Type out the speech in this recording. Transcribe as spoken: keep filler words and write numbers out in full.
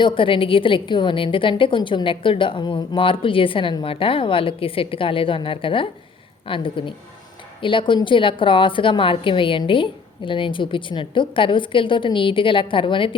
ఒక రెండు గీతలు ఎక్కువ ఇవ్వను, ఎందుకంటే కొంచెం నెక్ మార్పులు చేశాను అనమాట, వాళ్ళకి సెట్ కాలేదు అన్నారు కదా అందుకుని. ఇలా కొంచెం ఇలా క్రాస్గా మార్కింగ్ వేయండి, ఇలా నేను చూపించినట్టు. కర్వ్ స్కేల్ తోటి నీట్గా ఇలా కర్వ్ అనేది.